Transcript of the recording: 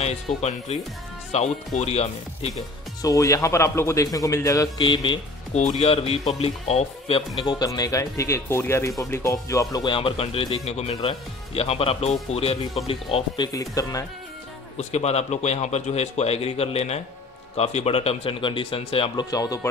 इसको country south Korea में, ठीक है। सो यहाँ पर आप लोग को देखने को मिल जाएगा के में Korea Republic of पे अपने को करने का है, ठीक है। Korea Republic of जो आप लोग को यहाँ पर कंट्री देखने को मिल रहा है, यहाँ पर आप लोगों को Korea Republic of पे क्लिक करना है। उसके बाद आप लोग को यहाँ पर जो है इसको एग्री कर लेना है। काफ़ी बड़ा terms and condition है, आप लोग चाहो तो पढ़।